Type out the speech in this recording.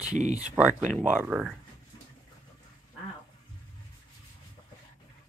Tea sparkling water. Wow.